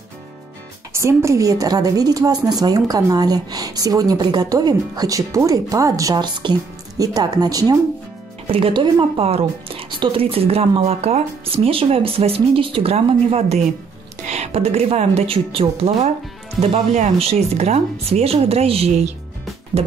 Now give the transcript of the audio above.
Всем привет! Рада видеть вас на своем канале. Сегодня приготовим хачапури по-аджарски. Итак, начнем. Приготовим опару. 130 грамм молока смешиваем с 80 граммами воды. Подогреваем до чуть теплого. Добавляем 6 грамм свежих дрожжей.